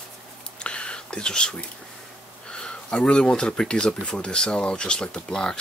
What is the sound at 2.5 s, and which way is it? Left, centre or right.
Speech, left.